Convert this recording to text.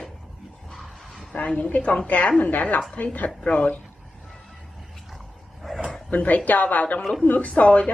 Và những cái con cá mình đã lọc thấy thịt rồi, mình phải cho vào trong lúc nước sôi.